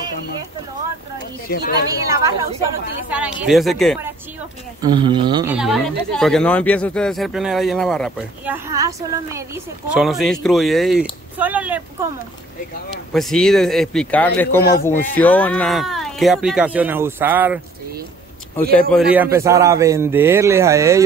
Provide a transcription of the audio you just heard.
Y esto, lo otro. Y también en la barra solo utilizaran eso. Fíjese que fuera chivo, fíjese. En la barra Porque no empieza usted a ser pionera ahí en la barra, pues. Y ajá, solo me dice cómo. Solo se instruye y... Solo le... ¿Cómo? Pues sí, de explicarles cómo funciona, qué aplicaciones usar. Sí. Usted podría empezar a venderles a ellos.